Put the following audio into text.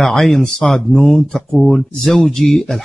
عين صاد نون تقول: زوجي.